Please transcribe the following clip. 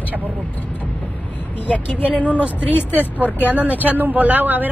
Chavorruco. Y aquí vienen unos tristes porque andan echando un volado a ver.